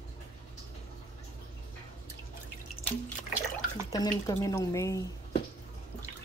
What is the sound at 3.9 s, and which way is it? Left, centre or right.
Speech, centre.